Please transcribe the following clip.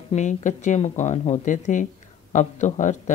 में कच्चे मकान होते थे, अब तो हर।